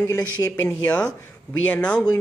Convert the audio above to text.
Shape in here. We are now going